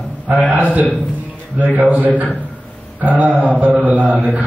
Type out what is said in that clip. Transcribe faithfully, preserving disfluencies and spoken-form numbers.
I asked, like, I was like, Kannada ಬರಲ್ಲ, like.